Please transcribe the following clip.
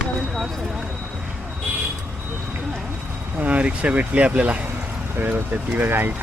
रिक्षा भेटली आपल्याला. सगळे बसले. ती बघा आई.